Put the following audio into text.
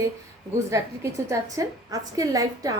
গুজরাটির কিছু চাচ্ছেন, আজকের লাইভটা।